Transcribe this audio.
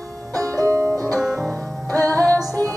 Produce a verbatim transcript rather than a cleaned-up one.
Well, I've seen.